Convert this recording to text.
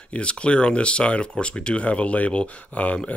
is clear on this side. Of course, we do have a label.